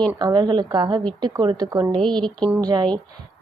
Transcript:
ஏன் அவர்களுக்காக விட்டுக் கொடுத்துக் கொண்டே இருக்கின்றாய்?